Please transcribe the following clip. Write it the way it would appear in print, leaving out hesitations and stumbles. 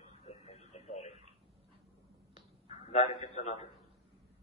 N-are intenționat.